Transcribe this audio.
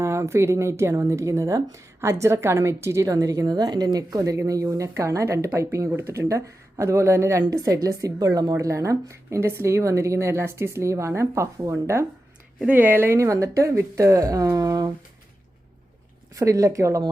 Feeding നൈറ്റിയാണ് വന്നിരിക്കുന്നത്. അജ്രക്കാണ് material വന്നിരിക്കുന്നത്. അതിന്റെ നെക്ക് വന്നിരിക്കുന്നത് യൂനെക്കാണ്. രണ്ട് പൈപ്പിംഗ് കൊടുത്തിട്ടുണ്ട്. അതുപോലെ തന്നെ രണ്ട് സൈഡിൽ സിബുള്ള മോഡലാണ്. ഇതിന്റെ സ്ലീവ് വന്നിരിക്കുന്നത് എലാസ്റ്റിക് സ്ലീവാണ്. പഫും ഉണ്ട്. ഇത് ഏലൈനി വന്നിട്ട് വിത്ത് ഫ്രില്ലൊക്കെയുള്ള.